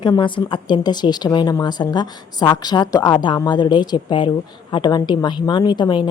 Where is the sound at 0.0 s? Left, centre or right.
Centre.